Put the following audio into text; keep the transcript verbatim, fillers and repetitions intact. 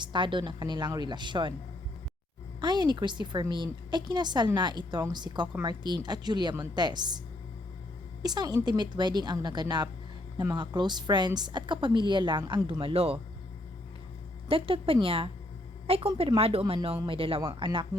Estado ng kanilang relasyon. Ayon ni Cristy Fermin ay kinasal na itong si Coco Martin at Julia Montes. Isang intimate wedding ang naganap na mga close friends at kapamilya lang ang dumalo. Dagdag pa niya, ay kumpirmado umanong may dalawang anak.